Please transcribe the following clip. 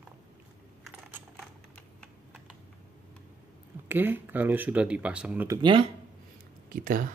Oke, kalau sudah dipasang penutupnya, kita